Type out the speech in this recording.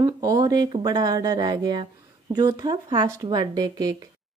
और एक बड़ा ऑर्डर आ गया जो था fast birthday cake.